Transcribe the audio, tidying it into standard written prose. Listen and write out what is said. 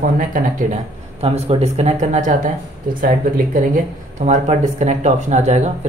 Phone में connected है। तो हम इसको डिस्कनेक्ट करना चाहते हैं तो इस साइड पे क्लिक करेंगे तो हमारे पास डिस्कनेक्ट ऑप्शन आ जाएगा। फिर।